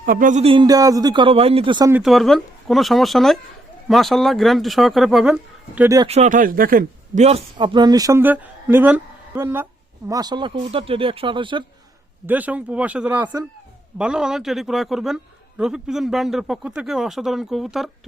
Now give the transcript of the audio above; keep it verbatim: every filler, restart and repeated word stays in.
আপনারা যদি ইন্ডিয়া যদি কারো ভাই নিতে চান, নিতে পারবেন, কোনো সমস্যা নাই। মাশাল্লাহ, গ্যারান্টি সহকারে পাবেন। টেডি একশো আঠাশ দেখেন বিয়ার্স, আপনারা নিঃসন্দেহে নেবেন নেবেন না। মাশাল্লাহ কবুতর টেডি একশো আঠাশের। দেশ এবং প্রবাসে যারা আছেন, ভালো ভালো টেডি ক্রয় করবেন। রফিক পিজন ব্র্যান্ডের পক্ষ থেকে অসাধারণ কবুতর।